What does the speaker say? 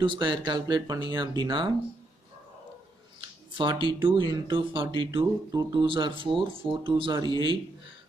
Square calculate பண்ணீங்க அப்படின்னா 42 into 42, 2 twos are 4, 4 twos are 8.